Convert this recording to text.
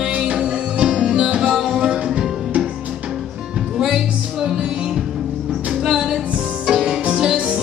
Of our gracefully, but it seems just.